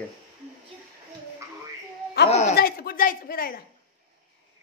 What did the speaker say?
आपण कुठं जायचं, कुठं जायचं फिरायला?